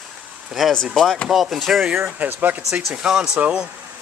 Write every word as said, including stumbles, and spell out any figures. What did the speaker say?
It has the black cloth interior, has bucket seats and console.